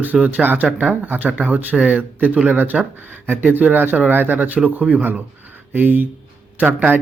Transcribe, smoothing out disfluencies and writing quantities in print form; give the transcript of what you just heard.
হচ্ছে আচারটা হচ্ছে তেঁতুলের আচার। তেঁতুলের আচার ও রায়তাটা ছিল খুবই ভালো। এই চারটা।